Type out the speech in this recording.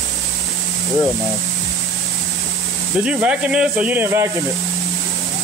Real nice. Did you vacuum this or you didn't vacuum it?